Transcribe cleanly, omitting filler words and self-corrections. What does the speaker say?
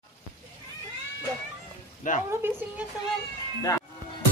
Dah. Dah. Ya Allah, bisingnya, kawan. Dah.